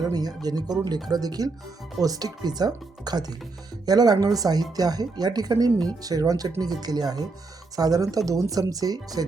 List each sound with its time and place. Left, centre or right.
0.0 s speech: right